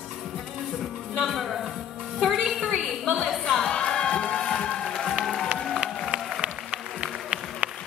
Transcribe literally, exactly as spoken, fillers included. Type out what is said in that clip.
Number thirty-three, Melissa.